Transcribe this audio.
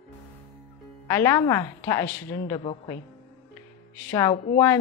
Alama ta 27: Shaƙuwa.